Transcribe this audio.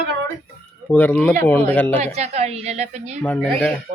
പുതിർന്ന് പോകുന്നുണ്ട് കല്ലൊക്കെ. മണ്ണിന്റെ.